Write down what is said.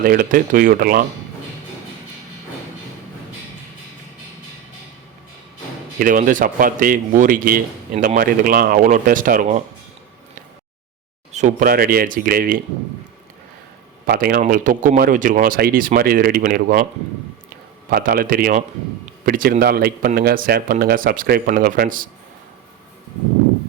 அதை எடுத்து தூவி விட்டுடலாம். இது வந்து சப்பாத்தி, பூரிக்கு இந்த மாதிரி இதுக்கெல்லாம் அவ்வளோ டேஸ்ட்டாக இருக்கும். சூப்பராக ரெடி ஆயிடுச்சு கிரேவி. பார்த்திங்கன்னா நம்மளுக்கு தொக்கு மாதிரி வச்சுருக்கோம், சைடிஷ் மாதிரி இது ரெடி பண்ணியிருக்கோம். பார்த்தாலே தெரியும். பிடிச்சிருந்தால் லைக் பண்ணுங்கள், ஷேர் பண்ணுங்கள், சப்ஸ்கிரைப் பண்ணுங்கள் ஃப்ரெண்ட்ஸ்.